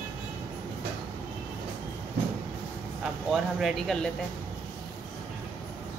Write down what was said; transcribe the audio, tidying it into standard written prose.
अब और हम रेडी कर लेते हैं।